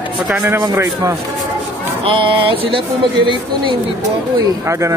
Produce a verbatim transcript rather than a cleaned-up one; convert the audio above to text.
Magkano namang rate mo? Ah, sila po mag-rate nun eh, hindi po ako eh. Ah, ganun.